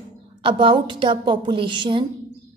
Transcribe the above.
About the population.